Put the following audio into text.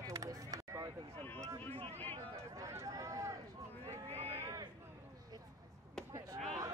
A whiskey. Probably because it said whiskey. It's.